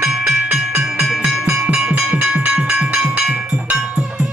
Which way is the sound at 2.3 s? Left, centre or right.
Centre.